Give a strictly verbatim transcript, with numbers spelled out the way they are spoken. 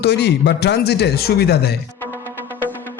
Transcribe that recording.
তৈরি বা ট্রানজিটে সুবিধা দেয়।